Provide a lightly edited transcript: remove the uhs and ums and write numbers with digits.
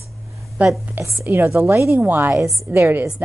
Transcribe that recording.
But, you know, the lighting wise, there it is.